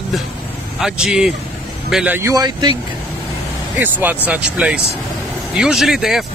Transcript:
Aji Melayu, I think, is one such place. Usually they have